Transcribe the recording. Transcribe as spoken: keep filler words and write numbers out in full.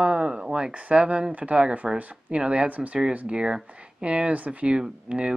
Like seven photographers. You know, they had some serious gear. You know, there's a few new.